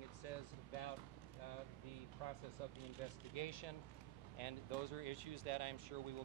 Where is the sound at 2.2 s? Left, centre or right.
Left.